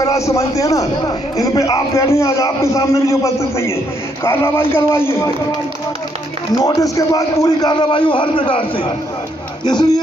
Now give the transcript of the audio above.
समझते हैं ना, इन पे आप बैठे हैं, आज आपके सामने भी उपस्थित नहीं है, कार्रवाई करवाइए। नोटिस के बाद पूरी कार्रवाई हो हर प्रकार से। इसलिए।